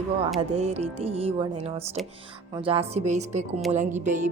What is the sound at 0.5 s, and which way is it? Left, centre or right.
Speech, right.